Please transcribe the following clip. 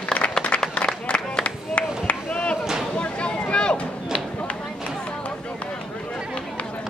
Go!